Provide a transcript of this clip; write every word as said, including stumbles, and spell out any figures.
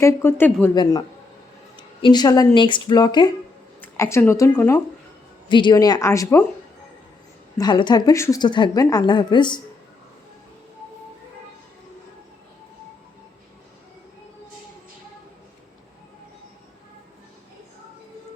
করতে ভুলবেন না। ইনশাল্লাহ নেক্সট ব্লগে একটা নতুন কোনো ভিডিও নিয়ে আসবো। ভালো থাকবেন, সুস্থ থাকবেন। আল্লাহ হাফেজ।